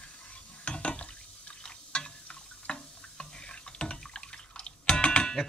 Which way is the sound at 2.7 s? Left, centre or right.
Left.